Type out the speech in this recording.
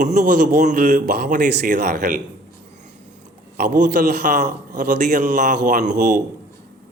உண்ணுவது போன்று பாவனை செய்தார்கள். அபூ தல்ஹா ரதியல்லாஹு அன்ஹு.